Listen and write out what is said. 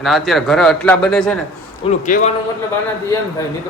અને અત્યારે ઘરે આટલા બને છે ને, ઓલું કહેવાનો મતલબ આનાથી એમ થાય મિત્રો.